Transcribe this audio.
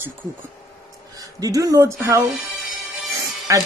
To cook. Did you know how I